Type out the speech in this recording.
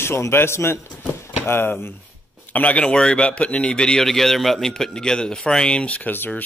Investment. I'm not going to worry about putting any video together about me putting together the frames because there's